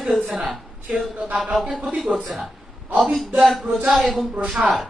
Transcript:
ফেলছে না, সে কাউকে ক্ষতি করছে না। অবিদ্যার প্রচার এবং প্রসার।